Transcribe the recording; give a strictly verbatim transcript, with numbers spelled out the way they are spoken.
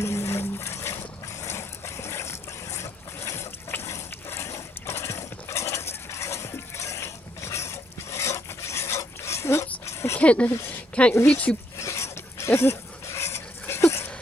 Oops, I can't, I can't reach you.